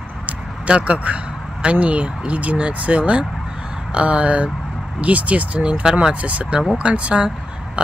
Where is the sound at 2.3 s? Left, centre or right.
Right.